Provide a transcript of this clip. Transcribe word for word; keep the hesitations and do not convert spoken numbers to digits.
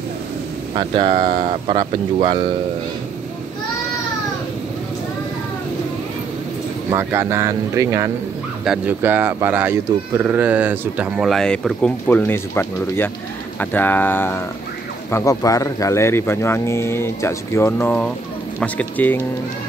Ada para penjual makanan ringan dan juga para youtuber sudah mulai berkumpul nih Sobat Ngelur ya. Ada Bang Kobar, Galeri Banyuwangi, Cak Sugiono, Mas Kecing.